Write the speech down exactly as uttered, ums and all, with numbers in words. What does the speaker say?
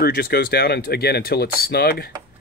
Screw just goes down and again until it's snug.